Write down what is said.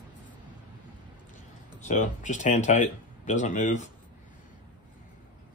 So just hand tight, doesn't move.